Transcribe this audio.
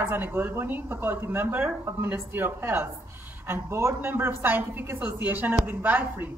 Farzaneh Golboni, faculty member of Ministry of Health and board member of Scientific Association of Midwifery.